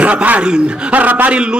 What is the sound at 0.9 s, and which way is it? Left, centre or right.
Speech, right.